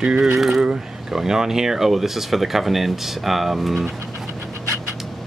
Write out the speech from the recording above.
Going on here. Oh, this is for the Covenant.